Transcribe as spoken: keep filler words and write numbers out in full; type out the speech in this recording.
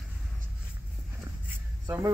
So